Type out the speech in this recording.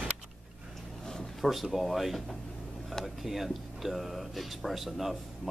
First of all, I can't express enough.